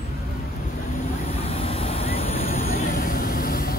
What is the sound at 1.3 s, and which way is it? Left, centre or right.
Vehicle, centre.